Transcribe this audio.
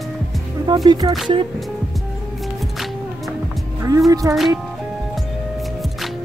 What about peacock chip? Are you retarded?